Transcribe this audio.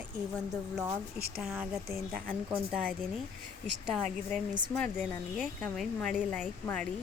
ಈ ಒಂದು ವ್ಲಾಗ್ ಇಷ್ಟ ಆಗತ್ತೆ ಅಂತ ಅಂದ್ಕೊತಾ ಇದ್ದೀನಿ. ಇಷ್ಟ ಆಗಿದರೆ ಮಿಸ್ ಮಾಡಿದೆ ನನಗೆ ಕಮೆಂಟ್ ಮಾಡಿ, ಲೈಕ್ ಮಾಡಿ.